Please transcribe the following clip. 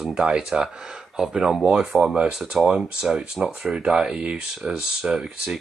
And data. I've been on Wi-Fi most of the time, so it's not through data use, as we can see.